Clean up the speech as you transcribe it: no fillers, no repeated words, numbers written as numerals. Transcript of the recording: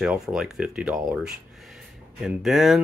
Sale for like $50. And then